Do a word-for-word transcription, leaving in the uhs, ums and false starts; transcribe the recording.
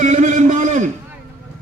நிலைமையில் இருந்தாலும்.